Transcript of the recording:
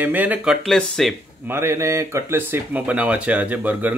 મેં એને cutlets shape, મારે એને કટલેસ શેપમાં બનાવવા છે આજે બર્ગર.